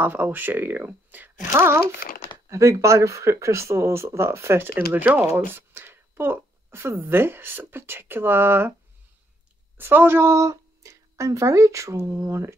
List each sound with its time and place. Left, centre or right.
0.0 s speech: right
1.6 s speech: right
9.8 s speech: right